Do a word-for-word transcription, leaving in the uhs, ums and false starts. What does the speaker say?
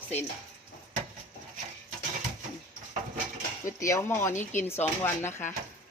เส้น ก๋วยเตี๋ยวหม้อนี้กินสองวันนะคะ